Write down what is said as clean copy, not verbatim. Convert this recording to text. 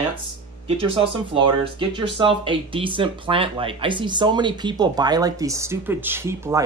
Get yourself some floaters. Get yourself a decent plant light. I see so many people buy like these stupid cheap lights.